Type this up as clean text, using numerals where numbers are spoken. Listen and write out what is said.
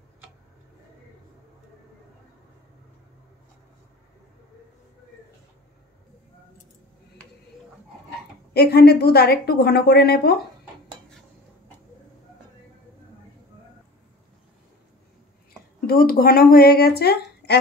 এখানে দুধ আরেকটু ঘন করে নেব। দুধ ঘন হয়ে গেছে।